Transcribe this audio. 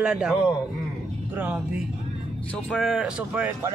Daw. Oo. Grabe. Super, super.